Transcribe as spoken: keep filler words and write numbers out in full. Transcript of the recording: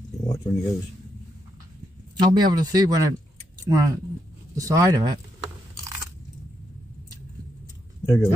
Watch when he goes. I'll be able to see when it, when I, the side of it. There it goes.